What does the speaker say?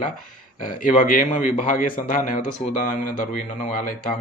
ඒ වගේම විභාගය සඳහා නැවත සූදානම් වෙන දරුවෝ ඉන්නවා නම් ඔයාලා ඉතාම.